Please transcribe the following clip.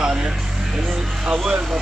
ཡعنی اوال.